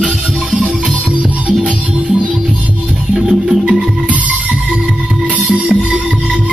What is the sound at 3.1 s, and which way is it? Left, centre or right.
Music, centre.